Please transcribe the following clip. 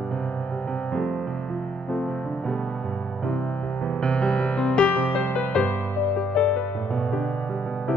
(no speech)